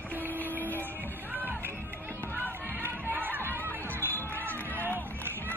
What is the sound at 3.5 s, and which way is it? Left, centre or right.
Music, left.